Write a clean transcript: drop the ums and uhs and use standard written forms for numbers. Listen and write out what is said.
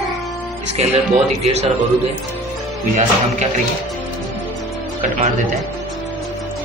इसके अंदर बहुत ही ढेर सारा बारूद है, तो यहाँ से हम क्या करेंगे, कट मार देते हैं।